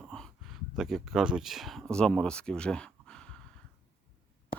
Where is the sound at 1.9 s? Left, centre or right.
Centre.